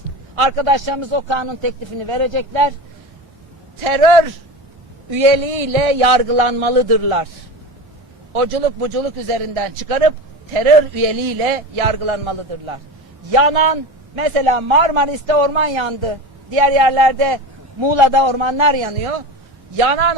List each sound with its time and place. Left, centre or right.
0.4 s a man's voice: right
3.8 s a man's voice: right
5.1 s a man's voice: right
8.3 s a man's voice: right
11.8 s a man's voice: right
16.6 s a man's voice: right